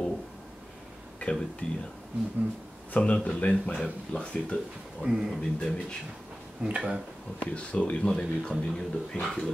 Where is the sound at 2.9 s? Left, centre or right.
Left.